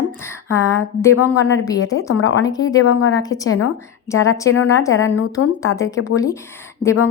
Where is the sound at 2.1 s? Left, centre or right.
Left.